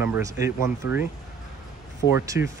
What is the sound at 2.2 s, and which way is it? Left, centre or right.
Speech, centre.